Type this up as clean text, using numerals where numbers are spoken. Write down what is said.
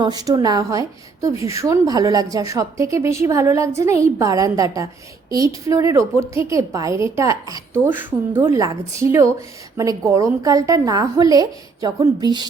নষ্ট না হয়। তো ভীষণ ভালো লাগছে। আর সব থেকে বেশি ভালো লাগছে না এই বারান্দাটা, 8 ফ্লোরের ওপর থেকে বাইরেটা এত সুন্দর লাগছিল। মানে গরমকালটা না হলে যখন বৃষ্টি